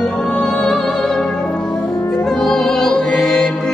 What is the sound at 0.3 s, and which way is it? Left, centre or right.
Music, centre.